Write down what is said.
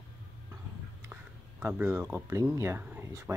Kabel kopling ya, supaya.